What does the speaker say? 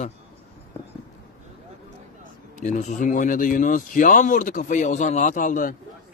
Yunus uzun oynadı Yunus. Cihan vurdu kafayı. Ozan rahat aldı.